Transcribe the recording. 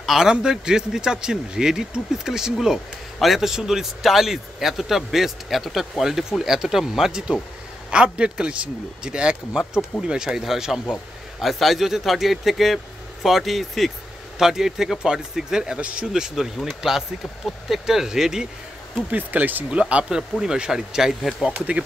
আরামদায়ক ড্রেস নিতে চাচ্ছেন, ready two piece কালেকশনগুলো, আর এত সুন্দর স্টাইলিশ, এতটা বেস্ট, এতটা কোয়ালিটিফুল, এতটা মার্জিত আপডেট কালেকশনগুলো, যেটা একমাত্র পূর্ণিমা শাড়ি ধারা সম্ভব। আর সাইজ হচ্ছে 38 থেকে 46, 38 থেকে 46-এর এত সুন্দর সুন্দর ইউনিক ক্লাসিক প্রত্যেকটা ready two piece কালেকশনগুলো আপনারা পূর্ণিমার শাড়ি জাহিদ ভাইয়ের পক্ষ থেকে।